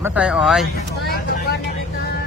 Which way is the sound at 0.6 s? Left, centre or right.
Left.